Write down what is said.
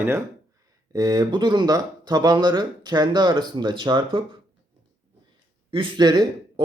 Aynı. Bu durumda tabanları kendi arasında çarpıp üstleri